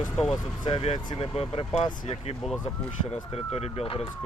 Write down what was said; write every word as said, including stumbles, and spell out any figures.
Використовувався це авіаційний боєприпас, який було запущено з території Білгородської.